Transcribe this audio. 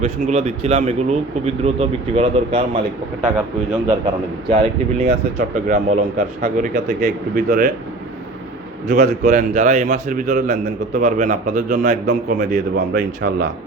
লোকেশনগুলো দিচ্ছিলাম, এগুলো খুবই দ্রুত বিক্রি করা দরকার, মালিক পক্ষে টাকার প্রয়োজন, যার কারণে দিচ্ছি। আরেকটি বিল্ডিং আছে চট্টগ্রাম অলংকার সাগরিকা থেকে একটু ভিতরে, যোগাযোগ করেন। যারা এই মাসের ভিতরে লেনদেন করতে পারবেন আপনাদের জন্য একদম কমে দিয়ে দেবো আমরা ইনশাল্লাহ।